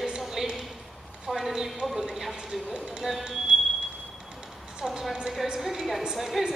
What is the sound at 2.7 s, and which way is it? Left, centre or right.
Music, centre.